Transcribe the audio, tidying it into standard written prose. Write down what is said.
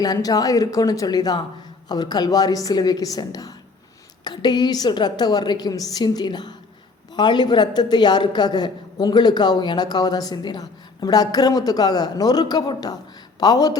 நன்றாக இருக்கணும்னு சொல்லி தான் அவர் கல்வாரி சிலுவைக்கு சென்றார். கடைசி ரத்தம் வரைக்கும் சிந்தினார். வாலிப ரத்தத்தை யாருக்காக? உங்களுக்காகவும் எனக்காக தான் சிந்தினார். நம்முடைய அக்கிரமத்துக்காக நொறுக்கப்பட்டார். பாவத்துக்கு.